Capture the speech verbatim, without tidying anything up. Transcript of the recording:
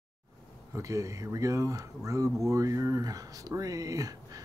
Okay, here we go. Road Warrior three.